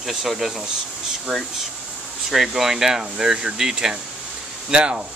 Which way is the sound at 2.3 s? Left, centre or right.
Centre.